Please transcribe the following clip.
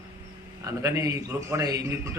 అందుకని ఈ గ్రూప్ కూడా ఇన్ని.